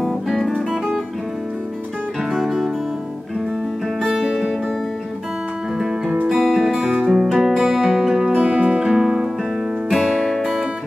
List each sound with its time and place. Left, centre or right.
2.3 s music: centre
4.1 s music: centre
5.8 s music: centre
8.4 s music: right
8.7 s music: centre
9.9 s music: centre